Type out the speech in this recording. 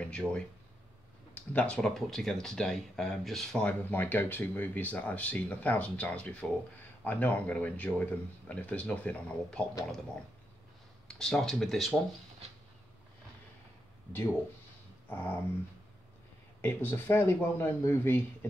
Enjoy. That's what I put together today. Just five of my go-to movies that I've seen 1,000 times before. I know I'm going to enjoy them, and if there's nothing on, I will pop one of them on. Starting with this one, Duel. It was a fairly well-known movie in